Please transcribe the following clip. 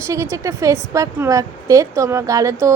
বসে গেছি একটা ফেস প্যাক মাখতে। তো আমার গালে তো।